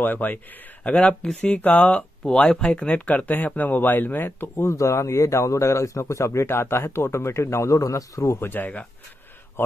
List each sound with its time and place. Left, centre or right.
0.0 s speech: left
8.4 s speech: left